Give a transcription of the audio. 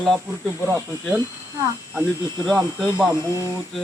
Kolhapur timber association आणि दुसरं आमचं बांबूचं.